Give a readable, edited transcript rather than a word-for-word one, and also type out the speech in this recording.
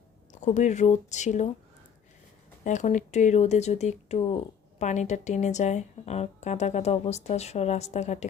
খুবই রোদ ছিল, এখন একটু এই রোদে যদি একটু পানিটা টেনে যায়, আর কাদা কাদা অবস্থা রাস্তাঘাটে।